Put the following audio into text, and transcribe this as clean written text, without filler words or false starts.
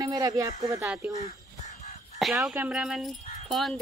मेरा अभी आपको बताती हूँ। लाओ कैमरामैन फोन।